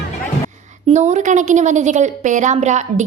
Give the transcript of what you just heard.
നൂറുകണക്കിന് വനിതകൾ പേരാമ്പ്ര.